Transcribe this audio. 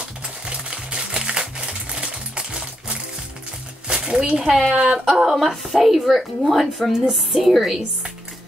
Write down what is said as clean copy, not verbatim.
We have, oh, my favorite one from this series.